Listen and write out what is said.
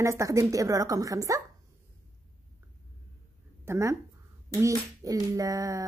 أنا استخدمت إبرة رقم 5، تمام.